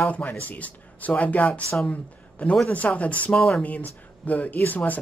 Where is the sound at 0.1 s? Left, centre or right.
Left.